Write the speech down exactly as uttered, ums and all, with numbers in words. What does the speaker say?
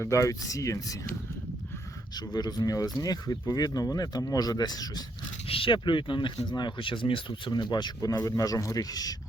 Виглядають сіянці, щоб ви розуміли, з них. Відповідно, вони там, може, десь щось щеплюють на них, не знаю, хоча змісту в цьому не бачу, бо на ведмежому горіхі.